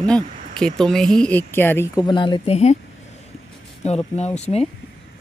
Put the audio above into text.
ना खेतों में ही एक क्यारी को बना लेते हैं और अपना उसमें।